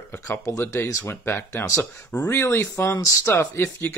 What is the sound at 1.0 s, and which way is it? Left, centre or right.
Speech, left.